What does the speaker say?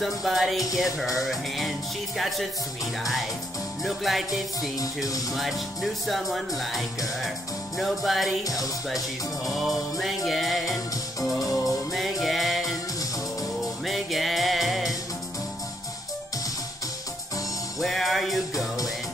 Somebody give her a hand, she's got such sweet eyes. Look like they've seen too much, knew someone like her. Nobody helps, but she's home again, home again, home again. Where are you going?